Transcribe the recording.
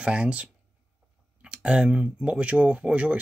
Fans. What was your